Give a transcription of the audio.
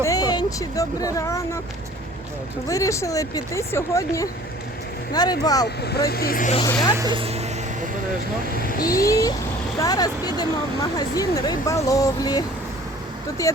День чи добрий ранок. Вирішили піти сьогодні на рибалку, пройтись, прогулятись. Обережно. І зараз підемо в магазин риболовлі. Тут є.